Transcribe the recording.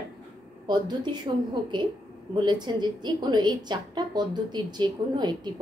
পদ্ধতিসমূহকে বলেছেন যে যে কোনো এই চারটা পদ্ধতির যে কোনো একটি।